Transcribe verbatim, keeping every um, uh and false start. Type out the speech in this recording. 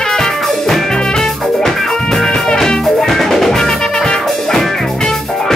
(no speech)